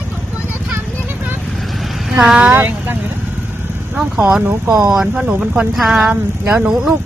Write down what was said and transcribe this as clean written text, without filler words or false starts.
ครับ แดงตั้งอยู่นะ ต้องขอหนูก่อนเพราะหนูเป็นคนทำเดี๋ยวหนูลูก